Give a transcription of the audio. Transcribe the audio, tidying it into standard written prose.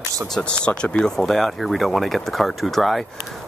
Since it's such a beautiful day out here, we don't want to get the car too dry.